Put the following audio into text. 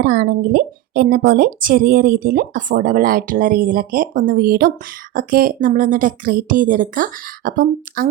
ആണെങ്കിൽ എന്നെ പോലെ ചെറിയ രീതിയിൽ അഫോർഡബിൾ ആയിട്ടുള്ള രീതിയിലൊക്കെ ഒന്ന് വീടും ഒക്കെ നമ്മളൊന്ന് ഡെക്കറേറ്റ് ചെയ്തെടുക്കുക. അപ്പം.